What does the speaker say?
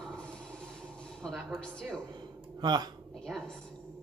Well, that works too. Huh. I guess.